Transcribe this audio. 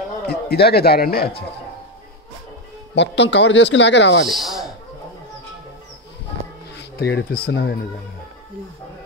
ఇదాకే దారండి. అచ్చా, మొత్తం కవర్ చేసుకుని రావాలి. ఏడిపిస్తున్నావే నిజంగా.